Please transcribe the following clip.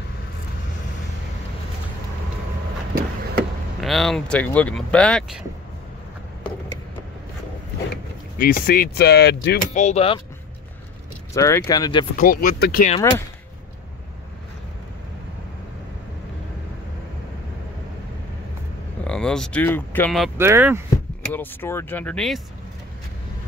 Now, take a look in the back. These seats do fold up. Sorry, kind of difficult with the camera. So those do come up there. A little storage underneath.